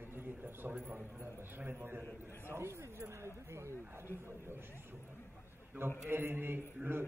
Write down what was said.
Métayer est absorbée par le poulain, elle ne va jamais demander la date de naissance. Ah, deux fois, je suis sourd. Donc elle est née le